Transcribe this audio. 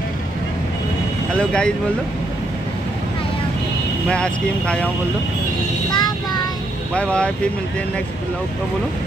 Hello guys बोल दो, मैं आइसक्रीम खाया हूँ बोल दो। Bye bye bye bye, फिर मिलते हैं नेक्स्ट ब्लॉग पर बोलो।